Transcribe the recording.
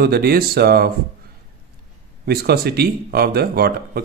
So that is viscosity of the water.